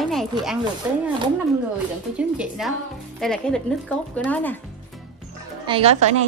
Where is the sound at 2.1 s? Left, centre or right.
Centre.